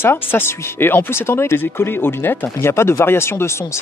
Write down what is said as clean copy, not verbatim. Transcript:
Ça suit. Et en plus, étant donné que je les ai collés aux lunettes, il n'y a pas de variation de son.